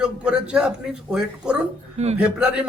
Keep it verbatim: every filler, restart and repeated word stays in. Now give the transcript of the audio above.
করেছে, আপনি ওয়েট করুন, ফেব্রুয়ারি।